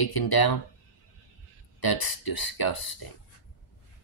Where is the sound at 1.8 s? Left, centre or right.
Left.